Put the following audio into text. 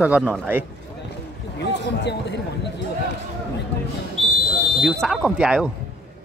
गर्नु होला है। भ्युज कम्ती आउँदाखेरि भन्ने के हो? भ्यू साह्रो कम्ती आयो।